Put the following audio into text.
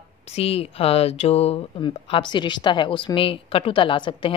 आपसी जो आपसी रिश्ता है उसमें कटुता ला सकते हैं।